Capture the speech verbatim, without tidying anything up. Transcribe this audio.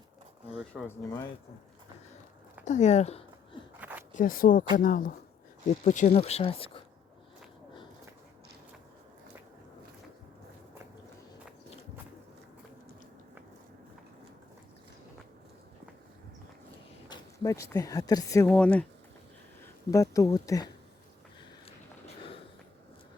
Ви що, знімаєте? Та я для свого каналу "Відпочинок в Шацьку". Бачите, атракціони, батути.